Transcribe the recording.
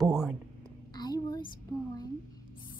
Born. I was born.